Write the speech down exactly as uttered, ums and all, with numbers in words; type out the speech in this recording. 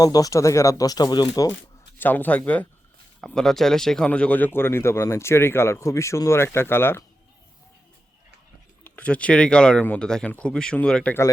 দশটা থেকে রাত দশটা পর্যন্ত চালু থাকবে। আপনারা চাইলে সেখানেও যোগাযোগ করে নিতে পারেন। চেরি কালার, খুবই সুন্দর একটা কালার, চেরি কালারের মধ্যে দেখেন খুবই সুন্দর একটা কালার।